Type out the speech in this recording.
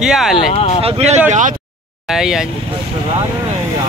کی حال نیں؟